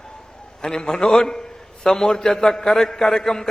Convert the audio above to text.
आणि म्हणून समोरच्याचा करेक्ट कार्यक्रम.